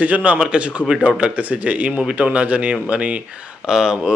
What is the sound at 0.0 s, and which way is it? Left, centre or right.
Speech, right.